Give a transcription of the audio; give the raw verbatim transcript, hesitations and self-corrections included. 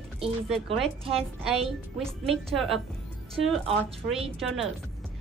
Is a grade ten A with mixture of two or three genres.